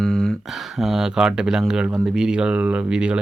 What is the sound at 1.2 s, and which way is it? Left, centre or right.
Speech, centre.